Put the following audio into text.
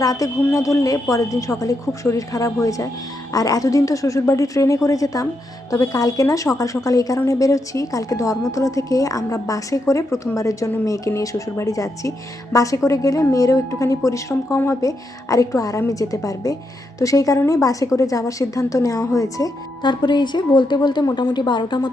রাতে ঘুম না ধরলে পরের দিন সকালে খুব শরীর খারাপ হয়ে যায়। আর এতদিন তো শ্বশুরবাড়ি ট্রেনে করে যেতাম, তবে কালকে না সকাল সকাল এই কারণে বেরোচ্ছি, কালকে ধর্মতলা থেকে আমরা বাসে করে প্রথমবারের জন্য মেয়েকে নিয়ে শ্বশুরবাড়ি যাচ্ছি। বাসে করে গেলে মেয়েরও একটুখানি পরিশ্রম কম হবে আর একটু আরামে যেতে পারবে, তো সেই কারণেই বাসে করে যাওয়ার সিদ্ধান্ত নেওয়া হয়েছে। তারপরে এই যে বলতে বলতে মোটামুটি 12টা মতো।